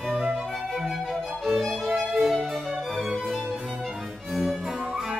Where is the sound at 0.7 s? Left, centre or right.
Centre.